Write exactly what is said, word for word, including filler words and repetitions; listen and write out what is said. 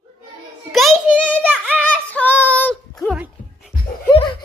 Grayson is an asshole! Come on.